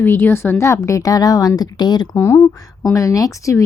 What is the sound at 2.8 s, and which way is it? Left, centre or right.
Speech, left.